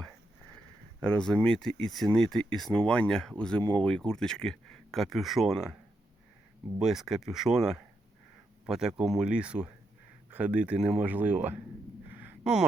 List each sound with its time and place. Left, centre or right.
1.0 s speech: centre
6.7 s speech: centre
12.1 s a sound: centre